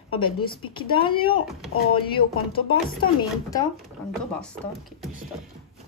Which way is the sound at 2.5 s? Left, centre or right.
Centre.